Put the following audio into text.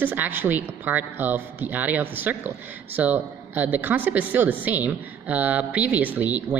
Is actually a part of the area of the circle. So the concept is still the same. Previously, when